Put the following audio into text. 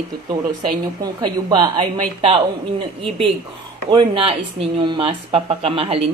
Ituturo sa inyo kung kayo ba ay may taong iniibig or nais ninyong mas papakamahalin.